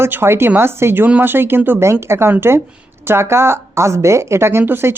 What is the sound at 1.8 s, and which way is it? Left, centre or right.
Speech, right.